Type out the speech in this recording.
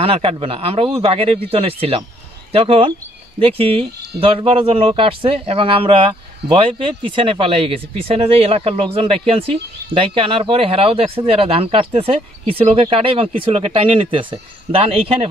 ধান আর কাটবে না। আমরা ওই বাগের পিছনে ছিলাম। তখন দেখি 10-12 জন লোক আসছে এবং আমরা ভয় পেয়ে পিছনে পালাই গেছি। পিছনে যে এলাকার লোকজন ডাইকে আনছি, ডাইকে আনার পরে হেরাও দেখছে যে এরা ধান কাটতেছে, কিছু লোকে কাটে এবং কিছু লোকে টাইনে নিতেছে ধান এইখানে।